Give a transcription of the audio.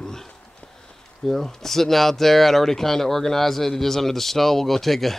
You know, sitting out there, I'd already kind of organized it. It is under the snow. We'll go take a